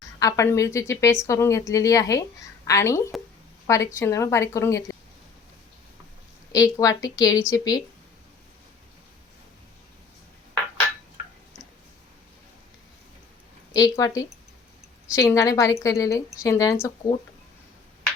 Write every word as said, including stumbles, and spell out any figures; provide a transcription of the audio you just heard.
आपण मिरचीची पेस्ट करून घेतलेली आहे आणि बारीक शेंगदाणे बारीक करून घेतले. एक वाटी केळीचे पीठ, एक वाटी शेंगदाणे बारीक केलेले, शेंगदाण्याचं कूट.